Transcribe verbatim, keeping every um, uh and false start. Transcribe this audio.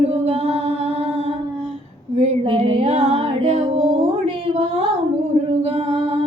முருகா, விளையாட ஓடி வா முருகா.